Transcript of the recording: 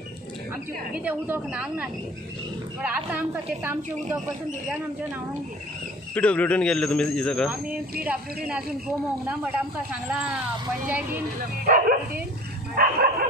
आमची भुरगीं तें उदक न्हांवंक नासली, बट आतां आमकां तें तामचें उदक पसून भुरग्यांक आमच्या न्हांवंक दी. PWDन गेल्ले तुमी जागा? आमी PWDन अजून गोमोंक ना, बट आमकां सांगलां पंचायतीन PWDन.